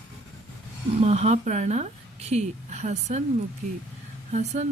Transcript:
ಮಹಾಪ್ರಾಣ ಖಿ, ಹಸನ್ಮುಖಿ. ಹಸನ್.